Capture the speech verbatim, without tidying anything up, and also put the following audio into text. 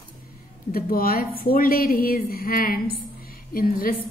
The boy folded his hands in.